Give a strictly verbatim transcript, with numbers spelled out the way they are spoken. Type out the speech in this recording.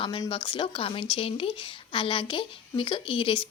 Comment బాక్స్లో comment చేయండి. అలాగే మీకు ఈ రెసిపీ.